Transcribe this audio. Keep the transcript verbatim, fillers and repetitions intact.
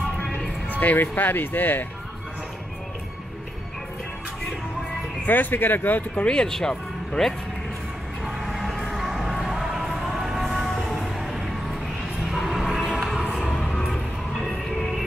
Stay with Patty's there. First we gotta go to Korean shop, correct?